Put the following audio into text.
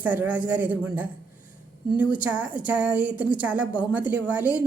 రాజుగారు ఎదురుగుండా. నువ్వు ఇతనికి చాలా బహుమతులు ఇవ్వాలి.